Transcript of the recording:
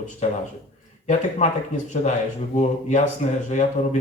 Pszczelarzy. Ja tych matek nie sprzedaję, żeby było jasne, że ja to robię.